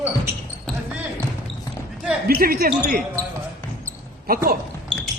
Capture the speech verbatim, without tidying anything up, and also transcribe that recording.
밑에, 밑에, 솔직히. 바꿔.